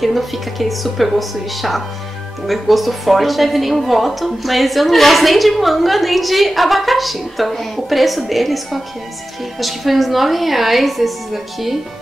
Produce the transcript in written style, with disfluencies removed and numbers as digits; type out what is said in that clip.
Ele não fica aquele super gosto de chá, gosto forte. Não teve nenhum voto, mas eu não gosto nem de manga, nem de abacaxi. Então, o preço deles, qual que é esse aqui? Acho que foi uns R$ 9 esses daqui.